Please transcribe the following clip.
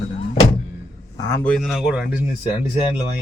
நான் போயிருந்தேன்னா கூட ரெண்டு சேண்டில் வாங்கி.